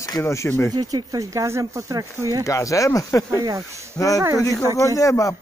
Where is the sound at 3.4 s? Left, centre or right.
Right.